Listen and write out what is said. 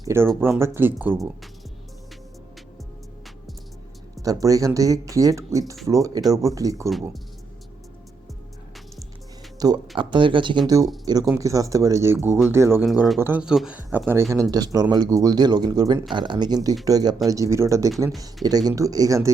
এটার উপর আমরা ক্লিক করব। তারপরে এখান থেকে create with flow এটার উপর ক্লিক করব। তো আপনাদের কাছে কিন্তু এরকম কিছু আসতে পারে যে গুগল দিয়ে লগ ইন করার কথা। তো আপনারা এখানে জাস্ট নর্মালি গুগল দিয়ে লগ ইন করবেন। আর আমি কিন্তু একটু আগে আপনারা যে ভিডিওটা দেখলেন এটা কিন্তু এখান থেকে।